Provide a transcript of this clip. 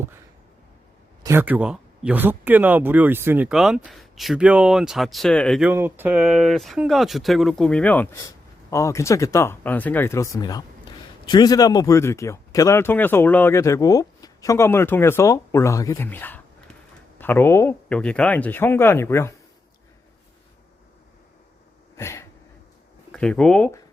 대학교가 6개나 무려 있으니까 주변 자체 애견호텔 상가 주택으로 꾸미면 아, 괜찮겠다라는 생각이 들었습니다. 주인 세대 한번 보여드릴게요. 계단을 통해서 올라가게 되고 현관문을 통해서 올라가게 됩니다. 바로 여기가 이제 현관이고요. 네. 그리고